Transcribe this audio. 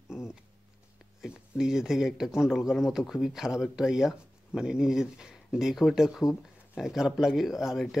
নিজে থেকে একটা কন্ট্রোল করার মতো খুবই খারাপ একটা ইয়া, মানে নিজে দেখেও এটা খুব খারাপ লাগে। আর এটা।